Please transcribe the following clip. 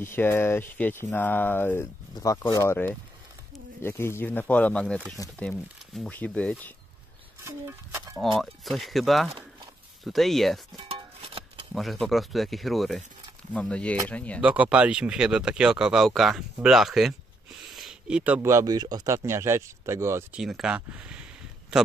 Się świeci na dwa kolory. Jakieś dziwne pole magnetyczne tutaj musi być. O, coś chyba tutaj jest. Może po prostu jakieś rury. Mam nadzieję, że nie. Dokopaliśmy się do takiego kawałka blachy. I to byłaby już ostatnia rzecz tego odcinka. To